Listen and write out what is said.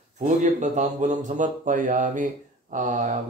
ಭೋಗಿ ತಾಂಬೂಲಂ ಸಮರ್ಪಯಾಮಿ.